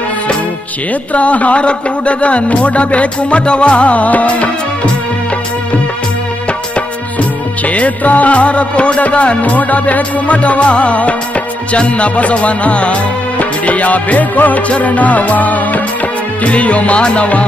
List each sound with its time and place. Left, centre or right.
1.1 s music: left
7.6 s music: left